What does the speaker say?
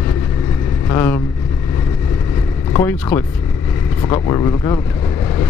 Queenscliff. Forgot where we were going.